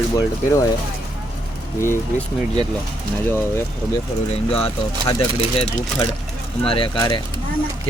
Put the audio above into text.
Bolt કર્યો છે 20 minute જેટલો. અને જો વેફર બેફર લઈને જો આ તો ખાધકડી છે જ ઉખડ અમારે કારે.